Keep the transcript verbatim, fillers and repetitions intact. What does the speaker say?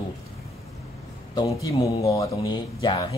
ตรงที่มุมงอตรงนี้อย่าให้